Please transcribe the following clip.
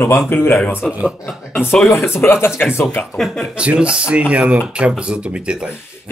のバンクルぐらいありますから。そう言われ、それは確かにそうかと思って。純粋にキャンプずっと見てたいって。